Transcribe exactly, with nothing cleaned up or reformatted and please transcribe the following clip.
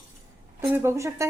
तुम्ही बघू शकता.